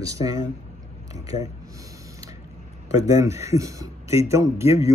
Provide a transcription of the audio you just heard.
Understand? Okay. But then they don't give you